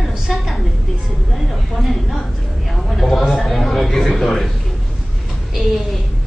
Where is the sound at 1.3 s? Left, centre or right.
Centre.